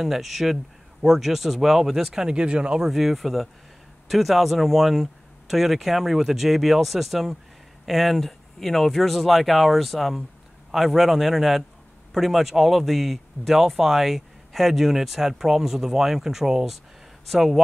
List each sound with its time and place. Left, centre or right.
0.0 s speech: centre
2.2 s speech: right
2.9 s speech: centre